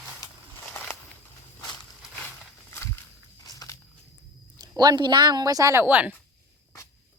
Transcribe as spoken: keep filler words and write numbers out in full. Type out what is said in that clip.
อ้วนพี่นางมึงไปใช่แล้วอ้วน